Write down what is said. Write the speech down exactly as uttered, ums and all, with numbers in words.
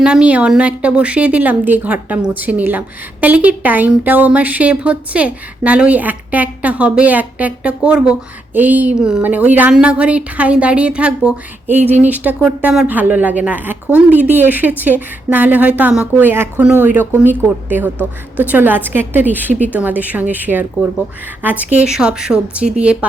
নামিয়ে অন্য একটা বসিয়ে দিলাম, দিয়ে ঘরটা মুছে নিলাম। তাহলে কি টাইমটাও আমার সেভ হচ্ছে, নাহলে ওই একটা একটা হবে, একটা একটা করব, এই মানে ওই রান্নাঘরেই ঠাঁই দাঁড়িয়ে থাকবো, এই জিনিসটা করতে আমার ভালো লাগে না। এখন দিদি এসেছে, নাহলে হয়তো আমাকে ওই এখনও ওই রকমই করতে হতো। তো চলো আজকে একটা রেসিপি তোমাদের সঙ্গে শেয়ার করব। আজকে সব সবজি দিয়ে।